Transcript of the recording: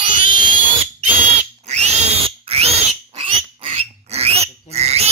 (no speech)